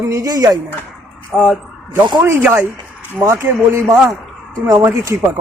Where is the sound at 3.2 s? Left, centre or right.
Right.